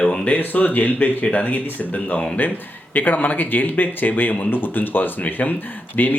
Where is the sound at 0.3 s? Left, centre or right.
Left.